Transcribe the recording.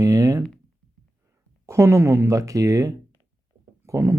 Konumundaki.